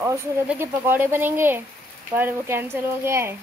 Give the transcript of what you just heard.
और सोचा था कि पकौड़े बनेंगे पर वो कैंसिल हो गया है।